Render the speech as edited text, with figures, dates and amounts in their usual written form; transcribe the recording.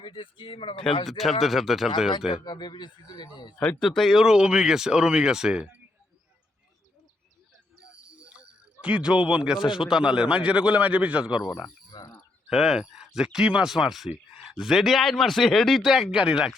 ঠেলতে ঠেলতে ঠেলতে ঠেলতে ঠেলতে হয়তো তাই ওরও অমি গেছে, ওরমই গেছে। কি যৌবন গেছে সুতানালের। মানুষ যেটা করলে মানুষ বিশ্বাস করবো না। হ্যাঁ, যে কি মাছ মারছি, যেডি আইন মারছি হেডি তো এক গাড়ি রাখছি।